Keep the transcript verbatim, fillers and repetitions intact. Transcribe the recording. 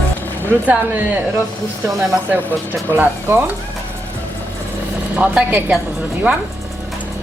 Wrzucamy rozpuszczone masełko z czekoladką. O, tak jak ja to zrobiłam.